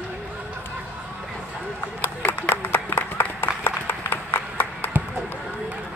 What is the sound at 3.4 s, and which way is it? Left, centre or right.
Clapping, left.